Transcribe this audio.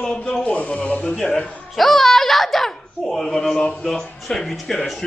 Labda, hol van a labda? Gyere! Ó, a labda! Hol van a labda? Segíts, keressük!